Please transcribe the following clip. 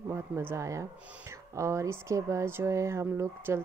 बहुत मज़ा आया। और इसके बाद जो है हम लोग चल।